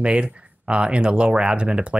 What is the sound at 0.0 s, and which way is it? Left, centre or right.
Speech, right.